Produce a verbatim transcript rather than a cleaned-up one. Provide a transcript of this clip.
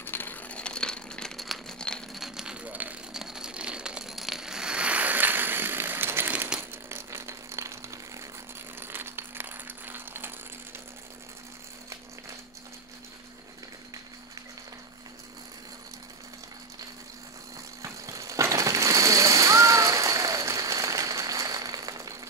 Wow.